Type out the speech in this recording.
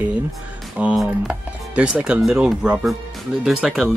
There's like a little rubber, there's like a